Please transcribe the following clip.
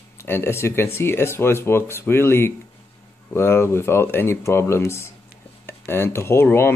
And as you can see, SVoice works really well without any problems. And the whole ROM